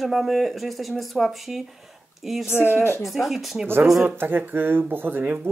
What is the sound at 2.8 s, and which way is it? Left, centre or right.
Speech, left.